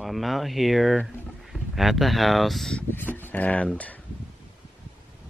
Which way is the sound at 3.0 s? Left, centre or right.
Left.